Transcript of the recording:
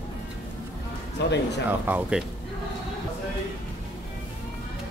稍等一下。好，好，OK。